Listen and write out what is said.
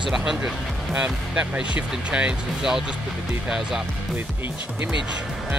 At 100. That may shift and change, and so I'll just put the details up with each image.